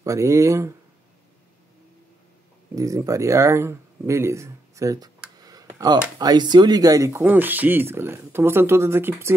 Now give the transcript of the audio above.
Pareia. Desemparear. Beleza, certo? Ó, aí se eu ligar ele com o X, galera, tô mostrando todas aqui pra vocês.